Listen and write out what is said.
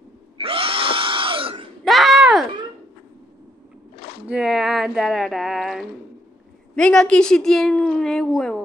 ¡No! Venga aquí si tiene huevo.